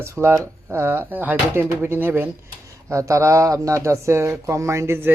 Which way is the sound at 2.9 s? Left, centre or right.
Right.